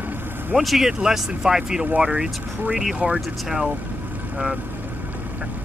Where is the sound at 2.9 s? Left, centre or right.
Right.